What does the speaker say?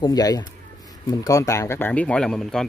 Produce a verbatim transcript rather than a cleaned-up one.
Cũng vậy à. Mình con tàn, các bạn biết mỗi lần mà mình con.